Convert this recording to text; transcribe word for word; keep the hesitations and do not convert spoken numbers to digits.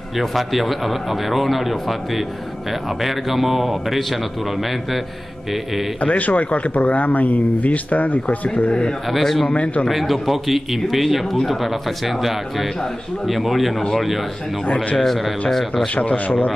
Li ho fatti a, a Verona, li ho fatti eh, a Bergamo, a Brescia naturalmente. E, e, adesso hai qualche programma in vista di questi? Adesso per il momento no. Prendo pochi impegni appunto per la faccenda che mia moglie non, voglio, non vuole eh certo, certo, essere lasciata, sola, lasciata sola.